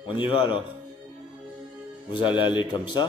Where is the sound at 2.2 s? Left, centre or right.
Centre.